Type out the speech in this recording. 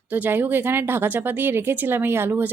তো যাই হোক, এখানে ঢাকা চাপা দিয়ে রেখেছিলাম এই আলু ভাজা।